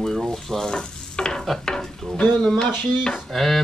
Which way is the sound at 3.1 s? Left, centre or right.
Centre.